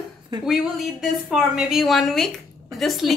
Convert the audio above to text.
We will eat this for maybe 1 week. Just.